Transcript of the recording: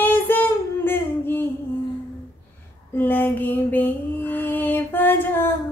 जिंदगी लगी बेवजह।